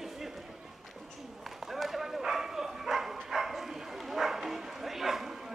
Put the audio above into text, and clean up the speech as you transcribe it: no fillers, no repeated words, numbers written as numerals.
Давай, давай, давай.